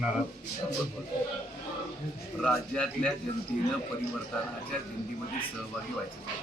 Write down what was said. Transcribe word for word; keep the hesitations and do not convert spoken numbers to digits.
राज्यातल्या जनतेनं परिवर्तनाच्या दिंडीमध्ये सहभागी व्हायचं.